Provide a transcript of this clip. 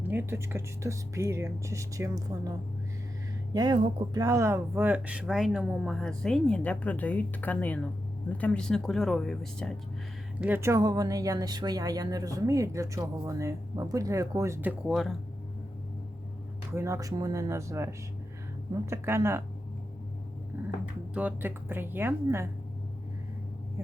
Ниточка, чи то з пір'ям, чи з чим воно. Я його купляла в швейному магазині, де продають тканину. Вони там різнокольорові висять. Для чого вони, я не швея, я не розумію, для чого вони. Мабуть, для якогось декора. По-інакшому не назвеш. Ну, таке на дотик приємне.